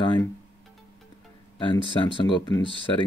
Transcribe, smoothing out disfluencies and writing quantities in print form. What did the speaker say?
Time, and Samsung opens settings.